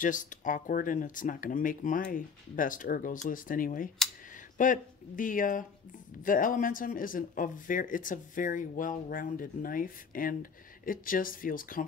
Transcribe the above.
Just awkward, and it's not going to make my best ergos list anyway. But the Elementum is it's a very well-rounded knife, and it just feels comfortable.